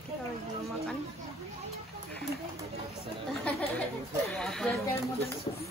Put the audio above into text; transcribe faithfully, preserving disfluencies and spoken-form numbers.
Kita lagi makan.